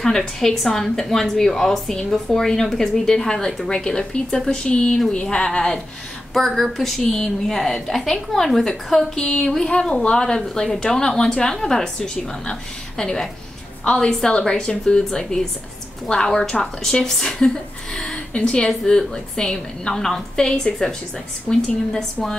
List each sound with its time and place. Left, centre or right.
0.0 s a woman's voice: centre
6.3 s a woman's voice: centre